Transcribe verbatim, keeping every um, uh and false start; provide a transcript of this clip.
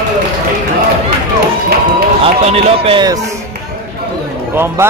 Anthony López. Con